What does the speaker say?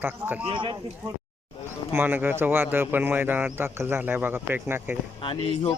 दाखल. मानगरचं वादळ पण मैदानात दाखल झालाय बघा पेठ नाक्याच्या. आणि ह्यो.